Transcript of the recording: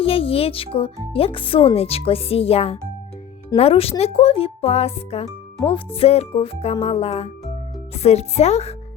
Яєчко, як сонечко сія. На рушникові паска, мов церковка мала. В серцях.